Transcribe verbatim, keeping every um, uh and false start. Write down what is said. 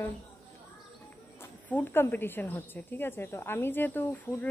Food competition হচ্ছে, ঠিক আছে? তো আমি যেহেতু ফুড